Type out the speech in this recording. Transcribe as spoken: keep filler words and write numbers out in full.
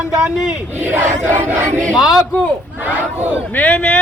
రాజ్యాంగాన్ని మాకు మేమే.